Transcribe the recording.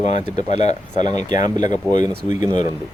വാങ്ങിച്ചിട്ട് പല സ്ഥലങ്ങൾ ക്യാമ്പിലൊക്കെ പോയി നിന്ന് സൂഹിക്കുന്നവരുണ്ട്.